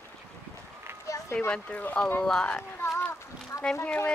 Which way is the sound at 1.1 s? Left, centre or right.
Left.